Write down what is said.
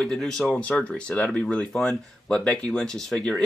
To do so on surgery, so that'll be really fun. But Becky Lynch's figure